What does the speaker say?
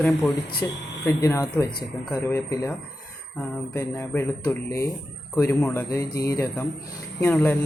ഇത്രയും പൊടിച്ച് ഫ്രിഡ്ജിനകത്ത് വെച്ചേക്കും. കറിവേപ്പില, പിന്നെ വെളുത്തുള്ളി, കുരുമുളക്, ജീരകം, ഇങ്ങനെയുള്ള.